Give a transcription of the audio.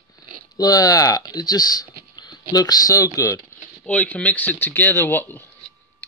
Look at that. It just looks so good. Or you can mix it together. What?